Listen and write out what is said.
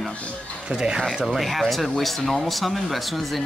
Nothing. Because they have to link, They have to waste the normal summon, but as soon as they